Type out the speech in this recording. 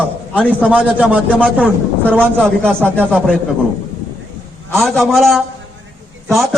आणि समाजाच्या माध्यमातून सर्वांचा विकास साधण्याचा प्रयत्न करू. आज आम्हाला जात.